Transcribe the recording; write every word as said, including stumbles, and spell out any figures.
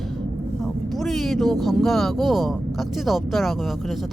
어, 뿌리도 건강하고 깍지도 없더라고요. 그래서.